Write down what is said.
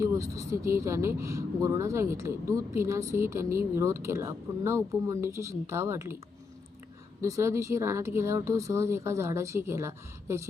वस्तुस्थिती त्याने गुरूंना सांगितली. दूध पिण्यासही त्यांनी विरोध केला. पुन्हा उपमन्यूची चिंता वाढली. दुसऱ्या दिवशी रानात गेल्यावर तो सहज एका झाडाशी गेला. त्याची.